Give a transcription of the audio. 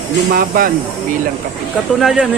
Lumaban bilang kapitan. Katunayan,